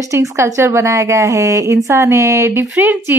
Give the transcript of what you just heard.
Sculpture बनाया गया है, इंसान है, डिफरेंट चीज।